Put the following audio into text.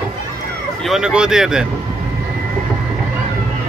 You want to go there then?